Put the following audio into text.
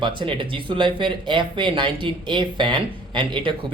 পাচ্ছেন এটা জিসু লাইফের FA19A fan and এটা খুবই